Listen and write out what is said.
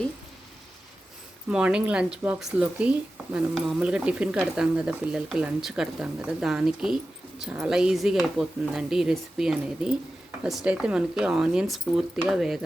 Morning lunch బాక్స్లోకి మనం మామూలుగా టిఫిన్ కడతాం కదా, పిల్లలకి లంచ్ కడతాం కదా, దానికి చాలా ఈజీగా అయిపోతుందండి ఈ రెసిపీ అనేది. ఫస్ట్ అయితే మనకి ఆనియన్స్ పూర్తిగా వేగాలి.